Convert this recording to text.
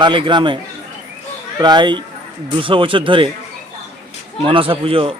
আড়ালি গ্রামে প্রায় 200 বছর ধরে মনসা পুজো।